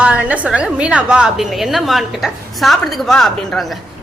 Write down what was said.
என்ன சொல்றாங்க, மீனா வா அப்படின்னு. என்னம்மான்னு கேட்டா சாப்பிட்றதுக்கு வா அப்படின்றாங்க.